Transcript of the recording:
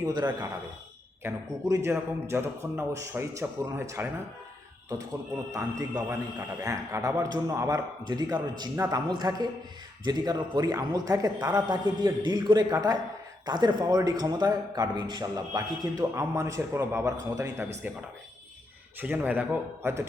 ওদের আর কাটাবে কেন? কুকুরের যেরকম যতক্ষণ না ওর স্বইচ্ছা পূরণ হয়ে ছাড়ে না, ততক্ষণ কোনো তান্ত্রিক বাবা নেই কাটাবে। হ্যাঁ, কাটাবার জন্য আবার যদি কারোর জিন্নাত আমল থাকে, যদি কারোর পরি আমল থাকে, তারা তাকে দিয়ে ডিল করে কাটায়, তাদের পাওয়ারিটি ক্ষমতায় কাটবে ইনশাল্লাহ। বাকি কিন্তু আম মানুষের কোনো বাবার ক্ষমতা নেই তাবিজকে কাটাবে। সেই জন্য ভাই দেখো, হয়তো।